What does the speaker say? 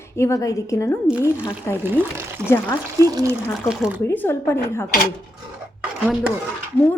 ಇವಾಗ ಇದಕ್ಕೆ ನಾನು ನೀರು ಹಾಕ್ತಾಯಿದ್ದೀನಿ. ಜಾಸ್ತಿ ನೀರು ಹಾಕೋಕ್ಕೆ ಹೋಗಬೇಡಿ, ಸ್ವಲ್ಪ ನೀರು ಹಾಕ್ಕೊಳ್ಳಿ. ಒಂದು 3.